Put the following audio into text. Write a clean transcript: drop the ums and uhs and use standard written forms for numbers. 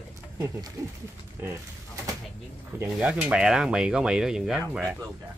Nè. Dần rớt xuống bè đó, mì có mì đó, dần rớt xuống bè.